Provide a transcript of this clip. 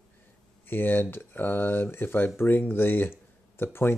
And if I bring the point